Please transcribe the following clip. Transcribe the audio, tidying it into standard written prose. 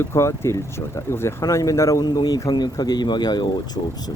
될지어다. 이곳에 하나님의 나라 운동이 강력하게 임하게 하여 주옵소서.